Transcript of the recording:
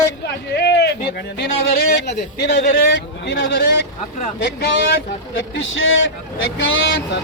3001, 3001, 3001, 51, 3151.